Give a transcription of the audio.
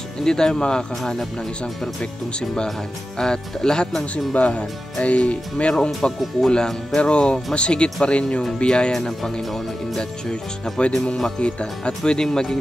Hindi tayo makakahanap ng isang perpektong simbahan at lahat ng simbahan ay mayroong pagkukulang, pero mas higit pa rin yung biyaya ng Panginoon in that church na pwede mong makita at pwedeng maging